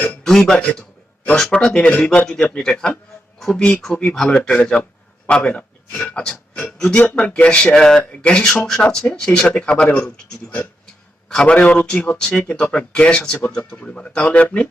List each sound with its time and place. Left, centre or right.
0.3 s a man's voice: centre